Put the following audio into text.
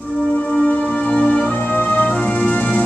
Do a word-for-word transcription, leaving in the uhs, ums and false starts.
(no speech)